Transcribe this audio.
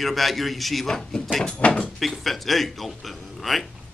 About your yeshiva, you can take big offense. Hey, don't, right?